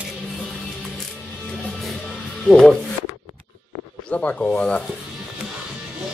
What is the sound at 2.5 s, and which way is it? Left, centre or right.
Speech, centre.